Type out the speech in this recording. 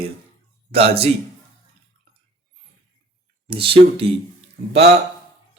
दाजी. शेवटी बा.